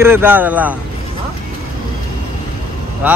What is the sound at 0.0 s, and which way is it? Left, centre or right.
Speech, centre.